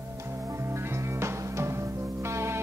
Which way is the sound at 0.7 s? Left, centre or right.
Right.